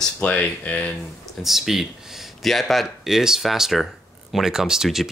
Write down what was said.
Display and speed. The iPad is faster when it comes to